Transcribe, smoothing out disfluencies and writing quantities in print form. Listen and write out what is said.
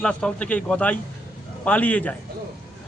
ঘটনাস্থল থেকে গদাই পালিয়ে যায়।